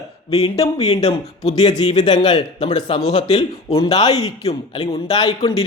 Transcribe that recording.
വീണ്ടും വീണ്ടും പുതിയ ജീവിതങ്ങൾ നമ്മുടെ സമൂഹത്തിൽ ഉണ്ടായിരിക്കും, അല്ലെങ്കിൽ ഉണ്ടായിക്കൊണ്ടിരിക്കും.